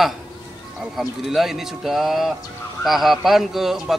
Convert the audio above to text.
Alhamdulillah ini sudah tahapan ke-40.